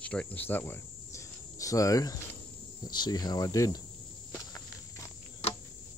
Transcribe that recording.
Straightness that way. So let's see how I did.